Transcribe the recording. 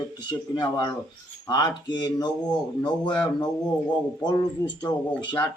చెప్పినేవాడు. ఆటికి నువ్వు నువ్వే నువ్వు ఒక్కొక్క పళ్ళు చూస్తే ఒక్కొక్క షాట్.